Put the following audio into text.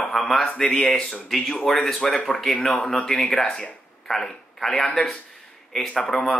Jamás diría eso. Did you order this weather? Porque no tiene gracia. Cali Anders, esta broma.